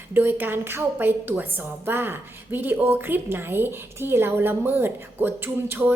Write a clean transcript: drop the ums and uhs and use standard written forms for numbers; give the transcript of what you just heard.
โดยการเข้าไปตรวจสอบว่าวิดีโอคลิปไหนที่เราละเมิดกฎชุมชน